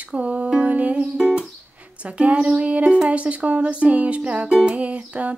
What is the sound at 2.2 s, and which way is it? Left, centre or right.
Speech, right.